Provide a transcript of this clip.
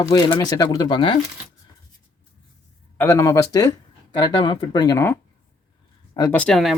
எல்லாமே செட்டாக கொடுத்துருப்பாங்க. அதை நம்ம ஃபஸ்ட்டு கரெக்டாக ஃபிட் பண்ணிக்கணும். அது ஃபஸ்ட்டு.